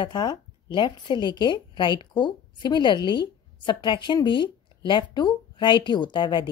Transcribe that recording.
था लेफ्ट से लेके राइट को, सिमिलरली सब्ट्रैक्शन भी left to right ही होता है वैदिक।